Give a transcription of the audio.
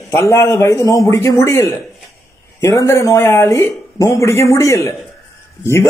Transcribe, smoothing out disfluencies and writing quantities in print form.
தள்ளாத வயது நோன்பு பிடிக்க முடியல, நிரந்தர நோயாளி நோன்பு பிடிக்க முடியல.